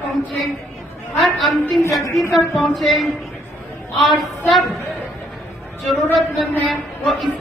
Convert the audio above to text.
पहुंचे, हर अंतिम व्यक्ति तक पहुंचे और सब जरूरतमंद है वो इस।